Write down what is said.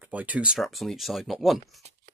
by two straps on each side, not one.